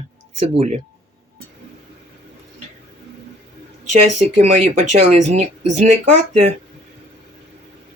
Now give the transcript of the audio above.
Цибулі. Часики мої почали зникати.